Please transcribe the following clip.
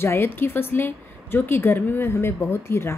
जायद की फसलें जो कि गर्मी में हमें बहुत ही राहत।